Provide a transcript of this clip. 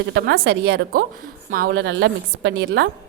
எடுத்துக்கிட்டோம்னா சரியாக இருக்கும். மாவில் நல்லா மிக்ஸ் பண்ணிடலாம்.